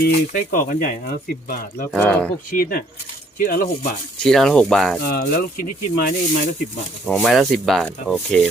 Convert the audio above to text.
มีไส้กรอกอันใหญ่อันละ10 บาท แล้วก็พวกชีสเนี่ยชีสอันละ6 บาท ชีสอันละ6 บาท แล้วลูกชิ้นที่จิ้มไม้นี่ไม้ละ10 บาท อ๋อไม้ละ10 บาท โอเค